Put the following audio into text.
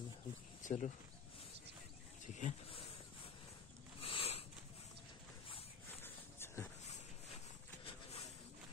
चलो ठीक है।